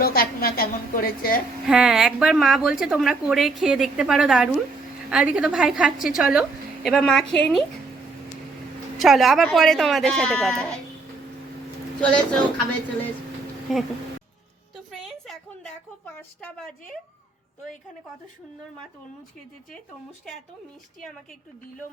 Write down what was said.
কাকিমা কেমন করেছে। হ্যাঁ, একবার মা বলছে তোমরা করে খেয়ে দেখতে পারো, দারুণ। আর এদিকে তো ভাই খাচ্ছে, চলো এবার মা খেয়ে নিক। চলো আবার পরে তোমাদের সাথে কথা। চলে এসো, খাবে, চলে এসো। তো ফ্রেন্ডস এখন দেখো 5টা বাজে। তো এখানে কত সুন্দর মা তরমুজ কেটেছে। তরমুজটা এত মিষ্টি, আমাকে একটু দিল।